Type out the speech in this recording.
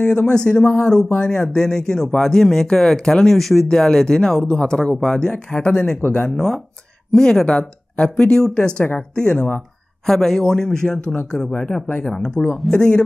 එක තමයි සිනමා හා රූපවාහිනී අධ්‍යයනය කියන උපාධිය. මේක කැලණි විශ්වවිද්‍යාලයේ තියෙන අවුරුදු 4ක උපාධියක්, 60 දෙනෙක්ව ගන්නවා. මේකටත් ඇප්ටිටියුඩ් ටෙස්ට් එකක් තියෙනවා. හැබැයි ඕනිම විෂයන් තුනක් කරපු අයට ඇප්ලයි කරන්න පුළුවන්. ඉතින් ඊට